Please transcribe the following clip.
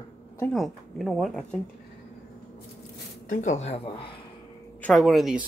I think I'll, you know what? I think I'll have a try one of these.